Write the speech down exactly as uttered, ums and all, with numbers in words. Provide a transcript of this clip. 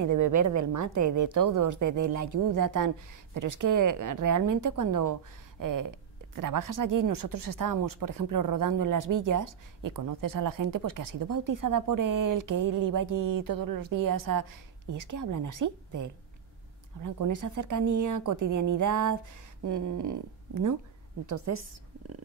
De beber del mate, de todos, de, de la ayuda tan... Pero es que realmente cuando eh, trabajas allí, nosotros estábamos, por ejemplo, rodando en las villas y conoces a la gente pues que ha sido bautizada por él, que él iba allí todos los días a... Y es que hablan así de él, hablan con esa cercanía, cotidianidad, mmm, ¿no? Entonces,